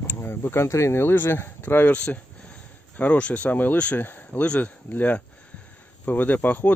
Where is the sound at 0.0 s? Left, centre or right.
Left.